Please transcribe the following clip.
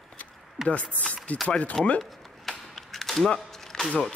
Die zweite Trommel. Na, so.